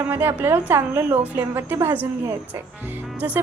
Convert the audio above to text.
मध्ये आपल्याला चांगलं लो फ्लेमवरती भाजून घ्यायचं आहे. जसं.